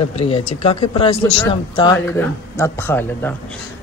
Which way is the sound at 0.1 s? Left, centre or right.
Left.